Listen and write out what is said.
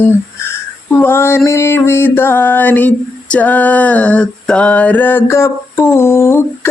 വാനിൽ വിതാനിച്ച താരകപ്പൂക്കൾ.